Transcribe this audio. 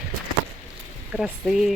Красиві.